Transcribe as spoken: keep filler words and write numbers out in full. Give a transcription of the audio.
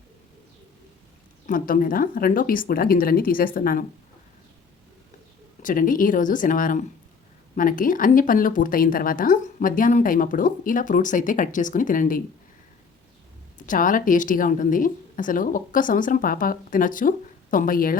మొత్తం మీద రెండో పీస్ కూడా గింజలన్నీ తీసేస్తున్నాను. చూడండి, ఈరోజు శనివారం. మనకి అన్ని పనులు పూర్తయిన తర్వాత మధ్యాహ్నం టైం అప్పుడు ఇలా ఫ్రూట్స్ అయితే కట్ చేసుకుని తినండి, చాలా టేస్టీగా ఉంటుంది. అసలు ఒక్క సంవత్సరం పాప తినొచ్చు, తొంభై ఏళ్ళ.